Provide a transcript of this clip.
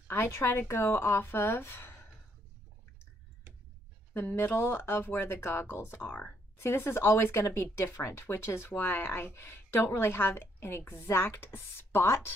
I try to go off of the middle of where the goggles are. See, this is always going to be different, which is why I don't really have an exact spot.